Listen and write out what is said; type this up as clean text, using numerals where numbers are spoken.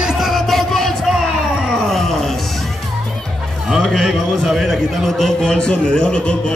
Están los dos bolsos. Ok, vamos a ver, aquí están los dos bolsos, le dejo los dos bolsos.